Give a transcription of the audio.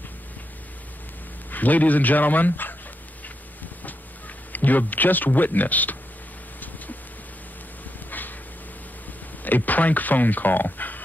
Ladies and gentlemen, you have just witnessed a prank phone call.